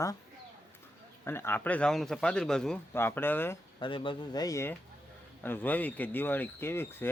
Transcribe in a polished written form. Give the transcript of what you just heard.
અને આપણે જવાનું છે પાદર બાજુ, તો આપણે હવે પાદર બાજુ જઈએ અને જોઈએ કે દિવાળી કેવી છે.